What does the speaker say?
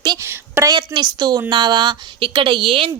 ప్రయత్నిస్తూ ఉన్నావా? ఇక్కడ ఏం